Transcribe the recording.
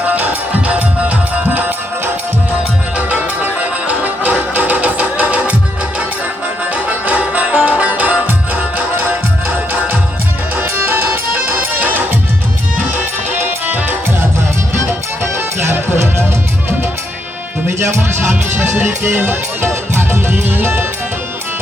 রাধা, রাগ করো না। তুমি যেমন স্বামী শাশুড়িকে ফাঁকি দিয়ে।